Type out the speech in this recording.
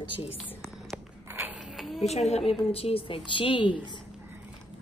Cheese. You trying to help me open the cheese? Say cheese.